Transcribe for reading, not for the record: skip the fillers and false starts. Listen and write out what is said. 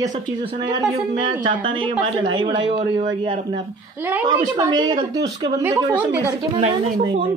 ये सब चीज़ों से ना यार, ये मैं चाहता नहीं कि हमारी लड़ाई वड़ाई हो रही होगी यार अपने आप। लड़ाई तो अब इसमें मेरी गलती उसके बंदे की वजह से नहीं।